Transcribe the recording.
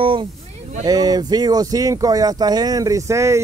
Figo 5, allá está Henry 6.